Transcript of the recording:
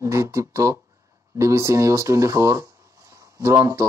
Deepto, DBC news 24, Duronto.